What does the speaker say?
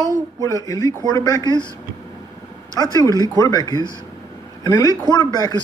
What an elite quarterback is? I'll tell you what an elite quarterback is. An elite quarterback is